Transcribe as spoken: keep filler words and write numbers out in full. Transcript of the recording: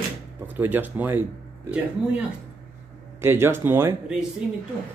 Po këtu e gjashtë muaj. gjashtë muaj është. Ke gjashtë muaj? Regjistrimi këtu.